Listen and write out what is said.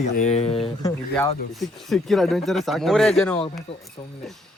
ಇದು ಯಾವ್ದು? ಸಿಕ್ಕಿರೋ ಅಡ್ವೆಂಚರ್ ಸಾಕು. ಮೂರೇ ಜನ ಹೋಗ್ಬೇಕು ಸುಮ್ನೆ.